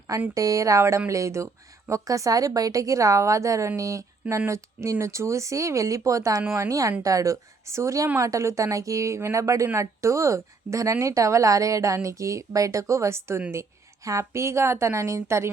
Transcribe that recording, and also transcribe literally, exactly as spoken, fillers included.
అంటే రావడం లేదు. ఒక్కసారి బయటకి రావా ధరణి, నన్ను నిన్ను చూసి వెళ్ళిపోతాను అని అంటాడు. సూర్య మాటలు తనకి వినబడినట్టు ధరణి టవల్ ఆరేయడానికి బయటకు వస్తుంది. హ్యాపీగా తనని తరి.